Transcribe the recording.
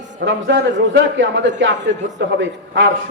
রমজানের রোজাকে আমাদেরকে আঁকড়ে ধরতে হবে। আর।